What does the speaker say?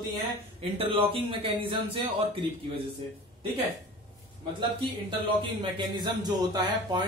हैं interlocking mechanism से और क्रीप की वजह से, ठीक है। मतलब कि इंटरलॉकिंग मैकेनिज्म जो होता है